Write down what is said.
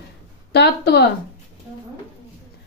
तत्व।